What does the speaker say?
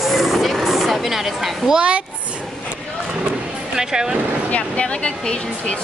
6, 7 out of 10. What? Can I try one? Yeah, they have like a Cajun taste.